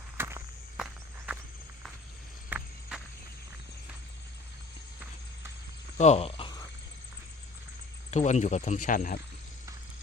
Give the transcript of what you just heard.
ก็ ทุกวันอยู่กับธรรมชาตินะครับ